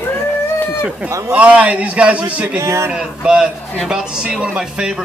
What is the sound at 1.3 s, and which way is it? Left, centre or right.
A man's voice, right.